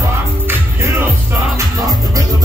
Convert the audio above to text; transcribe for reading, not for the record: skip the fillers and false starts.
Rock, you don't stop. Rock the rhythm.